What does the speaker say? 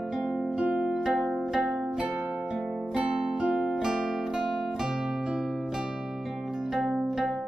(no speech)